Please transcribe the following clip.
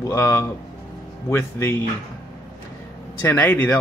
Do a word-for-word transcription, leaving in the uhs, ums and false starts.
Uh, with the ten eighty, that